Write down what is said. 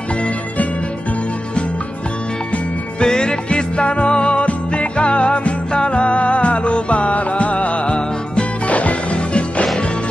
Pirchì stanotti canta la lupara.